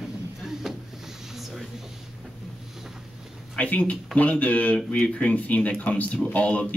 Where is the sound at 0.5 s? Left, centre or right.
Centre.